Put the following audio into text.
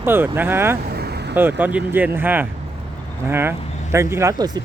เปิดนะฮะ เปิดตอนเย็นๆฮะ นะฮะ แต่จริงๆร้านเปิด